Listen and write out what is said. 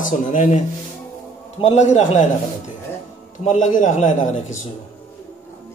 না, নাই নে? তোমার লাগি রাখলায় না কেনে তে? হ্যাঁ? তোমার লাগি রাখলায় না কেনে কিছু?